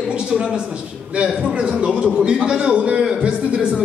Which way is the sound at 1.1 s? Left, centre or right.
Centre.